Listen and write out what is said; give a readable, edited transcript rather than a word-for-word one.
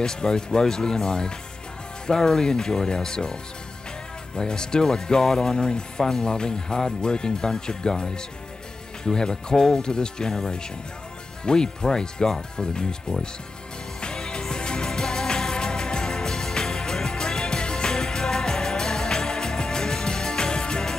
Both Rosalie and I thoroughly enjoyed ourselves. They are still a God-honoring, fun-loving, hard-working bunch of guys who have a call to this generation. We praise God for the Newsboys.